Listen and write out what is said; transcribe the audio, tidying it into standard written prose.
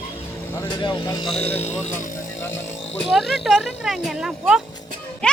கடை கடையாக உட்காந்து கடை கடையாக சோறு இல்லாமல் தண்ணி இல்லாமல். டொரு டொருங்கிறாங்க எல்லாம். போ.